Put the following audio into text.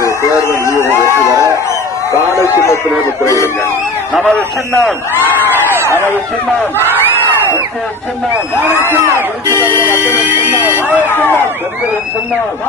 தேர்தல் வியூகம் வெற்றி பெற பானை சின்னத்திலே முத்திரையிடுங்கள். நமது சின்னம், நமது சின்னம், வெற்றியின் சின்னம், சின்னம், மக்களின் சின்னம், பெண்களின் சின்னம்.